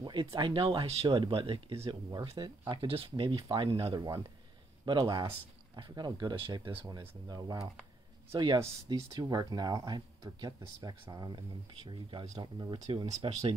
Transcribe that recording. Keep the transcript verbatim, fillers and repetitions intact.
It's I know I should, but like, is it worth it? I could just maybe find another one. But alas, I forgot how good a shape this one is, though. Wow. So yes, these two work now. I forget the specs on them, and I'm sure you guys don't remember too, and especially